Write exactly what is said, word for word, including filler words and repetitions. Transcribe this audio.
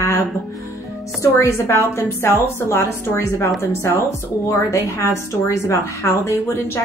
Have stories about themselves, a lot of stories about themselves, or they have stories about how they would inject.